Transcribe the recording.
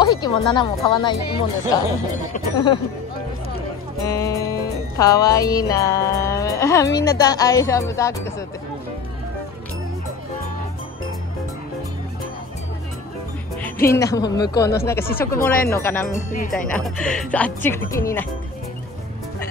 5匹も7も買わないもんですか？かわいいな。みんな I love ducks って。みんなもう向こうのなんか試食もらえるのかなみたいな。あっちが気になる。